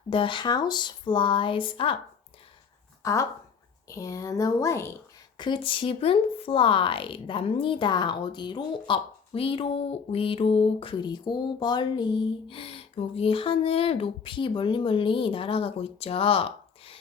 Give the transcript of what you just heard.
The house flies up, up and away. 그 집은 fly, 납니다. 어디로? Up, 위로, 위로, 그리고 멀리. 여기 하늘 높이 멀리 멀리 날아가고 있죠.